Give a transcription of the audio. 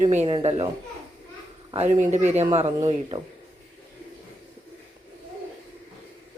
ഒരു മീനുണ്ടല്ലോ, ആ ഒരു മീനിന്റെ പേര് ഞാൻ മറന്നുപോയി കേട്ടോ.